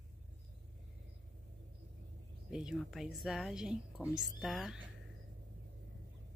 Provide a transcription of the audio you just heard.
Vejam a paisagem, como está.